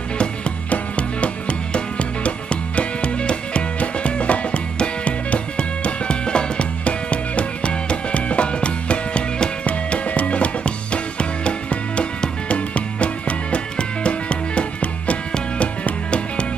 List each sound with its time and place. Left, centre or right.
0.7 s music: left